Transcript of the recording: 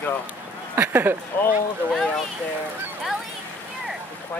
Go. All the way out there. Ellie, here.